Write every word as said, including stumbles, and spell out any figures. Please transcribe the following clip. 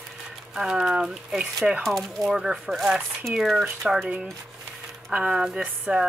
Um, a stay-home order for us here starting uh, this uh,